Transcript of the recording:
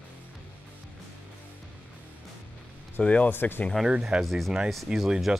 So the LS1600 has these nice, easily adjustable